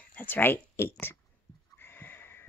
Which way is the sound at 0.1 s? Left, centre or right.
Left.